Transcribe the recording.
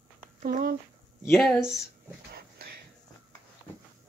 Come on. Yes.